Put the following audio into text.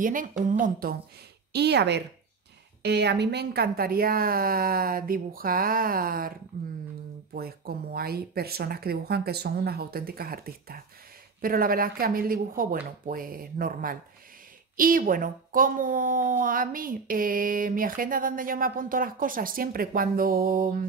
Vienen un montón. Y a ver, a mí me encantaría dibujar, pues como hay personas que dibujan que son unas auténticas artistas. Pero la verdad es que a mí el dibujo, bueno, pues normal. Y bueno, como a mí mi agenda donde yo me apunto las cosas siempre cuando